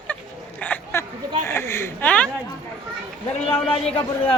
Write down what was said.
तिथं काय करायचं? हा? लग्न लावलं आली का परत?